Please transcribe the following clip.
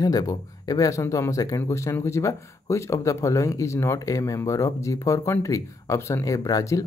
ଦେବ। ଏବେ ଆସନ୍ତୁ ଆମ ସେକେଣ୍ଡ କ୍ୱେଶ୍ଚନକୁ ଯିବା। Which of the following is not a member of G4 country? Option A Brazil.